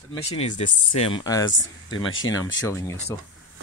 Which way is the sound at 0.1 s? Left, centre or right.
Centre.